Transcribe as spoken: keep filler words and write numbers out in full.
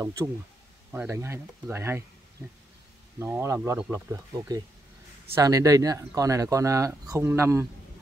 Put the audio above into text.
Dòng chung, con này đánh hay lắm, giải hay. Nó làm loa độc lập được. Ok. Sang đến đây nữa, con này là con không năm.